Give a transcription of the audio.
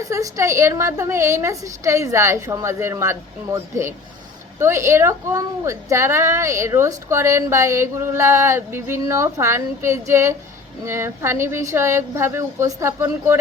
মেসেজটাই এর মাধ্যমে এই মেসেজটাই যায় সমাজের মধ্যে। তো এরকম যারা রোস্ট করেন বা এগুলা বিভিন্ন ফান পেজে ফানি বিষয়কভাবে উপস্থাপন করে।